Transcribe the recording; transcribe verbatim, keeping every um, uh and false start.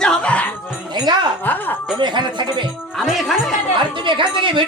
হবে। ঠেঙ্গা, হ্যাঁ। তুমি এখানে থাকবে। আমি এখানে। আর তুমি এখান থেকে।